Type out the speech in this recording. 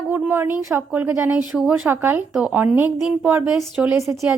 Good morning সকলকে জানাই শুভ সকাল। তো অনেক দিন পর বেশ চলে এসেছি।